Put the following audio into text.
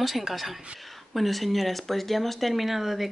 Estamos en casa. Bueno, señoras, pues ya hemos terminado de